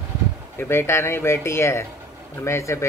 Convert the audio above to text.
ये बेटा नहीं बेटी है, और मैं इसे।